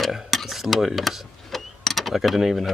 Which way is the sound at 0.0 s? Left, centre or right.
Centre.